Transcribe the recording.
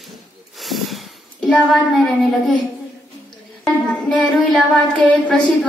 इलाहाबाद में रहने लगे। नेहरू इलाहाबाद के एक प्रसिद्ध।